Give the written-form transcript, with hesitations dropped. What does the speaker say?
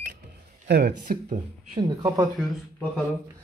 Evet, sıktı. Şimdi kapatıyoruz. Bakalım.